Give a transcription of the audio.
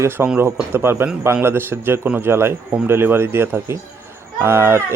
সংগ্রহ করতে পারবেন। বাংলাদেশের যে কোনো জেলায় হোম ডেলিভারি দিয়ে থাকি। আর।